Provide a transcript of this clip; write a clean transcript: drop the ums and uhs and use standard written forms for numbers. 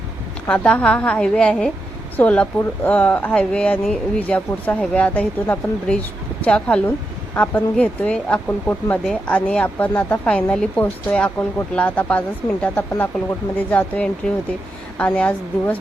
आता हा हायवे आहे सोलापूर हायवे आणि विजापूरचा हायवे. आता इथून आपण ब्रिजच्या खालून आपण घेतोय अक्कलकोटमध्ये आणि आपण आता फायनली पोहोचतोय अक्कलकोटला. आता 5च मिनिटात आपण अक्कलकोटमध्ये जातो, एंट्री होते. आणि आज दिवस.